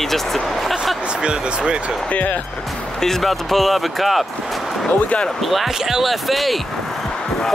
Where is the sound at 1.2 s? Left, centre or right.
Right.